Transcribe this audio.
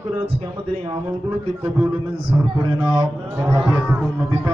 করে আজকে আমাদের এই আমলগুলোকে কবুল ও মঞ্জুর করে নাও। হাদিয়াটুকু নবী।